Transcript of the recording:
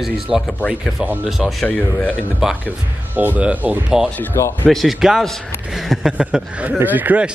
He's like a breaker for Honda, so I'll show you in the back of all the parts he's got. This is Gaz. This is Chris.